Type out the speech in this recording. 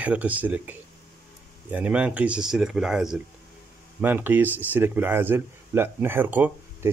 نحرق السلك، يعني ما نقيس السلك بالعازل، ما نقيس السلك بالعازل، لا نحرقه.